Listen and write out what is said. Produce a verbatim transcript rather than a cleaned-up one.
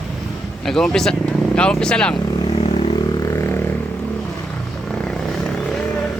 Nag-uumpisa, kaumpisa lang.